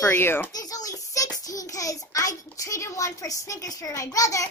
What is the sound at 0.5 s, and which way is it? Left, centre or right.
Child singing, left.